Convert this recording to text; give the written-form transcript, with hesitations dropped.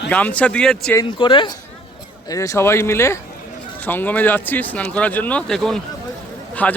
গামছা দিয়ে চেইন করে এই যে সবাই মিলে সঙ্গমে যাচ্ছি স্নান করার জন্য। দেখুন।